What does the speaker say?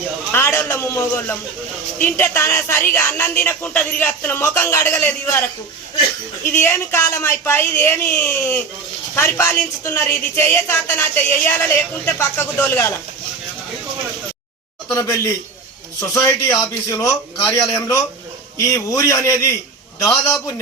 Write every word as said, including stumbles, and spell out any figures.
ఆడోళ్ళము మొగోళ్ళము తింటే తన సరిగా అన్నం తినకుండా తిరిగి వస్తున్నాం, ముఖంగా అడగలేదు ఈ వరకు. ఇది ఏమి కాలం అయిపోయి, ఇది ఏమి పరిపాలించుతున్నారు? ఇది చెయ్య చాతనైతే వెయ్యాల, లేకుంటే పక్కకు దొలగాల. సత్తెనపల్లి సొసైటీ ఆఫీసులో కార్యాలయంలో ఈ ఊరి అనేది దాదాపు.